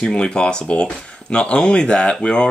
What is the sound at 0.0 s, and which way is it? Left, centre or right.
Speech, centre.